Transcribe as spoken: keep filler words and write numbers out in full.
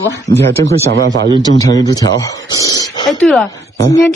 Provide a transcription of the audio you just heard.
你还真会想办法，用这么长一根竹条。哎，对了，今天。